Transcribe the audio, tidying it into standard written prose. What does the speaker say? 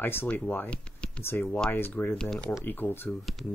Isolate y and say y is greater than or equal to